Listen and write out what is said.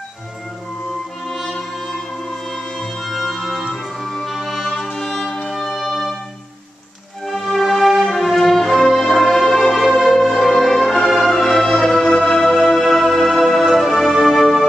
(no speech)